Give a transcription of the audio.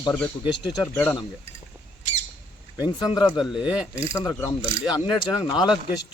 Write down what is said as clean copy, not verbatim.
ಬರಬೇಕು, guest teacher ಬೇಡ ನಮಗೆ. ವೆಂಕಸಂದ್ರ ಗ್ರಾಮದಲ್ಲಿ 12 ಜನಕ್ಕೆ 4 ಗೆಸ್ಟ್.